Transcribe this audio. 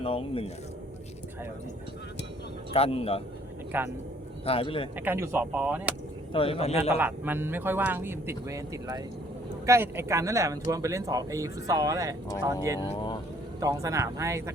น้องหนึ่งอ่ะ ใครวะพี่ กันเหรอ ไอ้กัน หายไปเลย ไอ้กันอยู่สปเนี่ย ทำไมไม่ ตอน มาเล่นแล้ว งานตลาดมันไม่ค่อยว่างพี่มันติดเวรติดอะไรก็ไอ้กันนั่นแหละมันชวนไปเล่นสอบไอ้ฟุตซอลแหละตอนเย็นจองสนามให้สัก